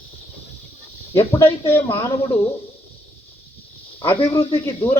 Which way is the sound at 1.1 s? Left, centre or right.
Centre.